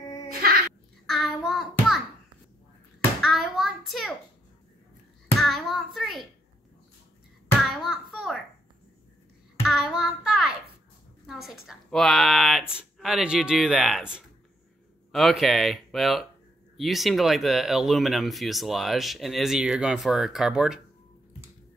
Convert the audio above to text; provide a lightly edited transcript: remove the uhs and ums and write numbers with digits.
I want one. I want two. I want three. I want four. I want five. Now I'll say it's done. What? How did you do that? Okay, well, you seem to like the aluminum fuselage, and Izzy, you're going for cardboard?